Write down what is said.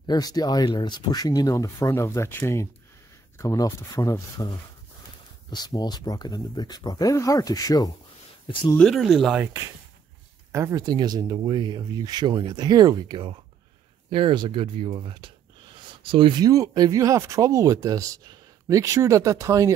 There's the idler. It's pushing in on the front of that chain, coming off the front of the small sprocket and the big sprocket. It's hard to show. It's literally like everything is in the way of you showing it. Here we go. There is a good view of it. So if you have trouble with this, make sure that that tiny